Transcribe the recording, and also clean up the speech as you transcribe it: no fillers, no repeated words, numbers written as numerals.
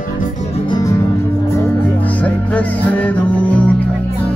Sempre seduta.